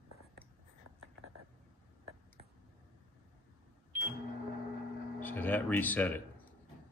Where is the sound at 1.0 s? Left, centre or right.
Right.